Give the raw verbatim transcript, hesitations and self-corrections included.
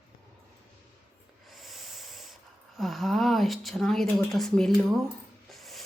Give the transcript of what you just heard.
ಆಹಾ, ಎಷ್ಟು ಚೆನ್ನಾಗಿದೆ ಗೊತ್ತಾ ಸ್ಮೆಲ್ಲು.